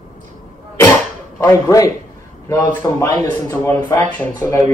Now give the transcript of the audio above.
Alright, great. Now let's combine this into one fraction so that we